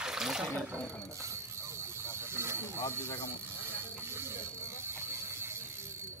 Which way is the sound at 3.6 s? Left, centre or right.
Right.